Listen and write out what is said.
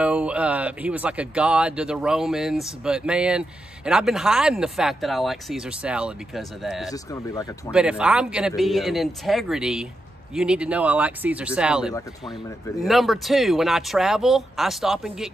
He was like a god to the Romans, but man, and I've been hiding the fact that I like Caesar salad because of that. Is this going to be like a 20-minute But if I'm going to be in integrity, you need to know I like Caesar salad. Like a 20-minute video? Number two, when I travel, I stop and get